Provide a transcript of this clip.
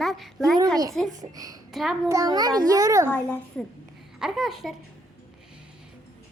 Like Yorum atsın. Trabzonlu Olanlar olanlar yorum. Paylaşsın. Arkadaşlar.